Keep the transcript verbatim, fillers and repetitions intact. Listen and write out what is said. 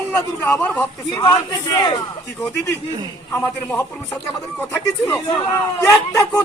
গঙ্গা দুর্গা আবার ভাবতেছে, কি গো দিদি, আমাদের মহাপ্রভুর সাথে আমাদের কথা কি ছিল? একটা।